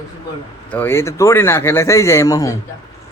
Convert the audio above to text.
બોલો. તો એ તો તોડી નાખે એટલે થઈ જાય એમાં હું.